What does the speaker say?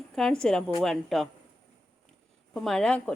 കാണിച്ചു തരാൻ പോവാണ് കേട്ടോ. അപ്പോൾ മഴ.